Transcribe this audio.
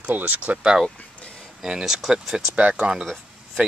Pull this clip out, and this clip fits back onto the face.